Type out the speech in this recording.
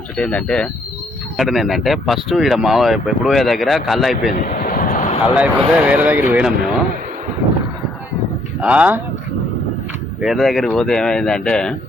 ఏంటంటే ఫస్ట్ ఇక్కడ మా ఎప్పుడు పోయే దగ్గర కళ్ళు అయిపోయింది. కళ్ళు అయిపోతే వేరే దగ్గరికి పోయినాం మేము. వేరే దగ్గరికి పోతే ఏమైందంటే.